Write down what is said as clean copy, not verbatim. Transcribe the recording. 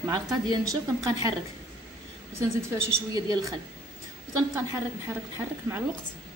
معلقه ديال النشا وكنبقى نحرك، وتنزيد فيها شي شوية ديال الخل، وتنبقى نحرك نحرك نحرك. مع الوقت.